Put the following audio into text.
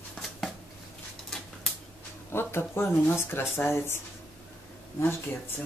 Вот такой он у нас красавец, наш гиацинт.